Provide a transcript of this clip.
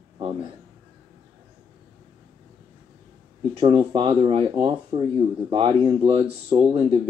Amen. Eternal Father, I offer you the body and blood, soul and divinity.